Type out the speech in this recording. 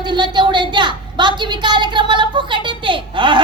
ना तेवढे द्या, बाकी मी कार्यक्रमाला फुकट येते. हा.